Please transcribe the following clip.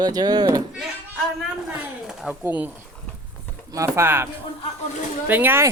เจอ เอาน้ำใน เอากุ้งมาฝาก เป็นไง